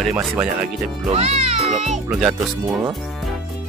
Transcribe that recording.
Dia masih banyak lagi tapi belum jatuh semua.